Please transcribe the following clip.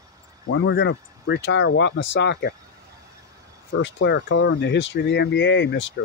When we're going to retire Wat Misaka? First player of color in the history of the NBA, Mr.